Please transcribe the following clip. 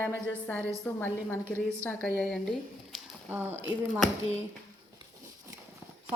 Damages saris మళ్ళీ మనకి restock అయ్యాయండి. ఇవి మనకి.